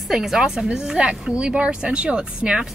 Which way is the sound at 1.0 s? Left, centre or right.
Right.